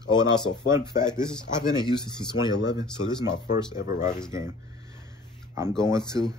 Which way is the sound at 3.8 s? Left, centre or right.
Left.